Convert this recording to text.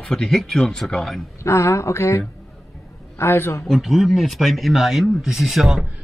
Für die Hecktüren sogar an. Aha, okay. Ja. Also. Und drüben jetzt beim MAN, das ist ja.